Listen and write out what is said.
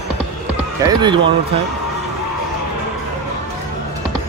Can you do it one more time?